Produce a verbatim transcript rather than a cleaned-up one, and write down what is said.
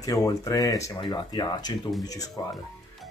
Oltre, siamo arrivati a centoundici squadre.